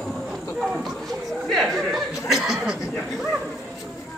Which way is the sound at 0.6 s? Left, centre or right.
Centre.